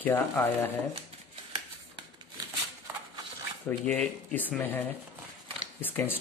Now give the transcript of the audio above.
क्या आया है। तो ये इसमें है इसके।